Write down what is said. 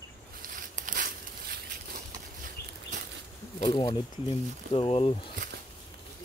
वलवाणीतली जवळ.